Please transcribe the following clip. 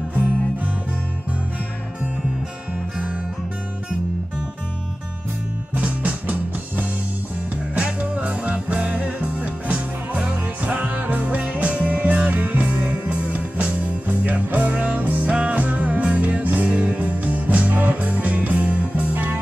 Apple of my friend, throw his heart away uneasy. Your poor own son, you see it's only me.